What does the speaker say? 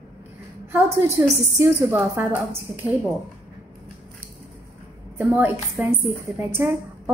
How to choose suitable fiber optic cable? The more expensive, the better.